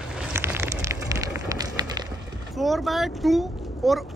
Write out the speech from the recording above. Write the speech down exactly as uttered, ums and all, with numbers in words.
Four by two और।